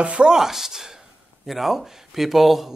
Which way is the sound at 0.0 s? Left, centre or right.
Right.